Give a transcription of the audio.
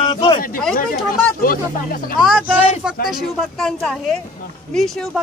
एक मिनिट थांबा, तुम्ही थांबा. हा गड फक्त शिवभक्तांचा आहे. मी शिवभक्त.